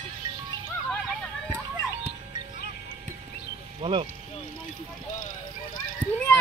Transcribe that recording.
বলো।